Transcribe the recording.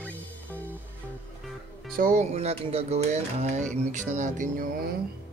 So, ang una natin gagawin ay i-mix na natin yung